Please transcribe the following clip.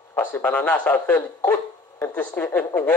Paske banana, sa l fè, li coat intestine.